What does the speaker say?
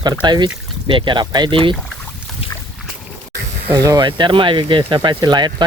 કરતા આવી, બે કેરા પાઈ દેવી. તો જો અત્યારમાં આવી ગઈ છે પાછી લાઇટ તો.